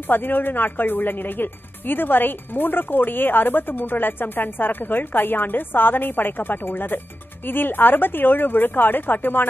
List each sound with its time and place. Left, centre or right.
0.1 s speech: left